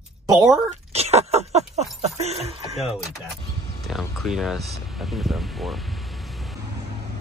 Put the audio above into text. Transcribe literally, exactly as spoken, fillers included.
Four? Go eat that. Damn, clean ass. I think it's M four.